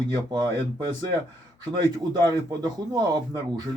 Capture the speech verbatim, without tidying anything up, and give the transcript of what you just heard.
По Н П З, що навіть удари по даху, ну, обнаружили.